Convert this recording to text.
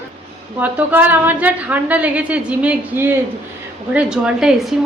গতকাল আমার যা ঠান্ডা লেগেছে জিমে গিয়ে, ওখানে জলটা এসির।